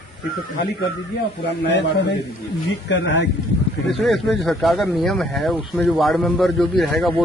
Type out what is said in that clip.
इसको खाली कर दीजिए और पूरा नया वार्ड को दे दीजिए। लीक कर रहा है। इसमें जो सरकार का नियम है उसमें जो वार्ड मेंबर जो भी रहेगा वो।